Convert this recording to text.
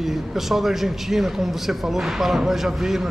O pessoal da Argentina, como você falou, do Paraguai já veio.